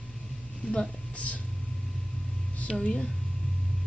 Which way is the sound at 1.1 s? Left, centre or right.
Left.